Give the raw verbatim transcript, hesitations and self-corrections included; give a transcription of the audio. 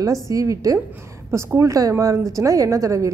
நல்லா சீவிட்டு, இப்போ ஸ்கூல் டைமாக இருந்துச்சுன்னா எண்ணெய் தடவி.